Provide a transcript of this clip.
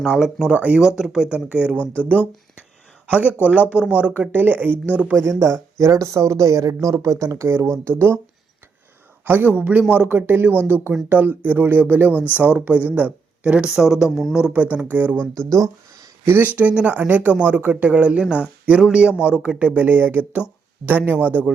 450 ರೂಪಾಯಿ ತನಕ ಇರುವಂಥದ್ದು. ಹಾಗೆ ಕೊಲ್ಲಾಪುರ ಮಾರುಕಟ್ಟೆಯಲ್ಲಿ 500 ರೂಪಾಯಿದಿಂದ 2200 ರೂಪಾಯಿ ತನಕ ಇರುವಂಥದ್ದು. ಹಾಗೆ ಹುಬ್ಳಿ ಮಾರುಕಟ್ಟೆಯಲ್ಲಿ ಒಂದು ಕ್ವಿಂಟಲ್ ಈರುಳ್ಳಿಯ ಬೆಲೆ 1000 ರೂಪಾಯಿದಿಂದ 2300 ರೂಪಾಯಿ ತನಕ ಇರುವಂಥದ್ದು. ಇದಿಷ್ಟು ಇಂದಿನ ಅನೇಕ ಮಾರುಕಟ್ಟೆಗಳಲ್ಲಿನ ಈರುಳ್ಳಿಯ ಮಾರುಕಟ್ಟೆ ಬೆಲೆಯಾಗಿತ್ತು. ಧನ್ಯವಾದಗಳು.